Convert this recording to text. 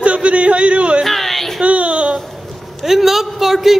Tiffany, how you doing? Hi. In the parking.